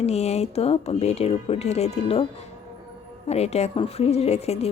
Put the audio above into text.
নিয়েই তো বেডের উপর ঢেলে দিল। আর এটা এখন ফ্রিজ রেখে দিব।